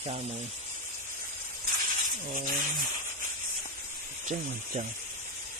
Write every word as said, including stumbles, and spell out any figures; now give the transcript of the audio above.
Sa mo. Oh, cheng chang.